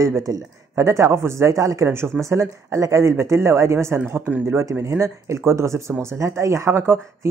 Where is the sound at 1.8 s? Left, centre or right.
Right.